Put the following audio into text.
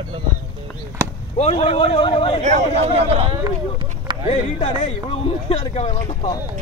ஓடு ஓடு ஓடு ஓடு ஓடு. ஏய் ரீட்டா, டேய் இவ்வளவு உண்மையா இருக்க வேணாம்டா.